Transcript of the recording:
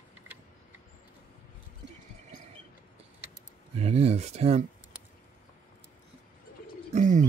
There it is, 10.